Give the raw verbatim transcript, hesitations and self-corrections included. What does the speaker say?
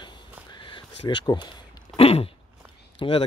Слежку. Ну, я так.